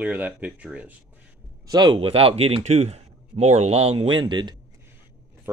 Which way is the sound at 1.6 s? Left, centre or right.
Right.